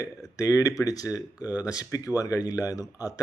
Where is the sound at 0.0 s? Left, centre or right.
Left.